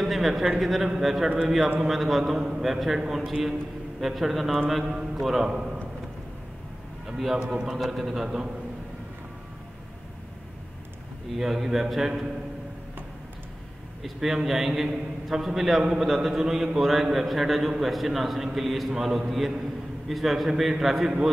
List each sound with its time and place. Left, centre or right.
0.0 s a man's voice: centre
7.1 s a sound: centre
7.3 s a man's voice: centre
7.7 s a man's voice: centre
11.3 s a man's voice: centre
14.0 s a man's voice: centre